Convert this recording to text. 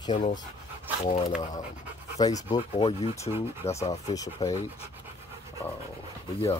Kennels on Facebook or YouTube. That's our official page. But yeah,